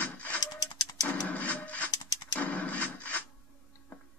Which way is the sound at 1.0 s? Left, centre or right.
Left.